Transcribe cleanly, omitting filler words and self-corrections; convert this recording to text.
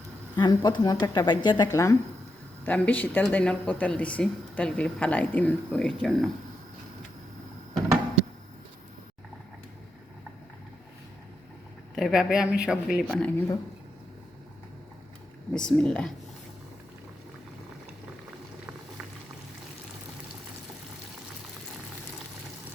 আমি প্রথমত একটা বাজ্যা দেখলাম, তো আমি বেশি তেল দিই, অল্প তেল দিছি, তেলগুলি ফালাই দিম এর জন্য। তো এভাবে আমি সবগুলি বানাই নিব। বিসমিল্লাহ।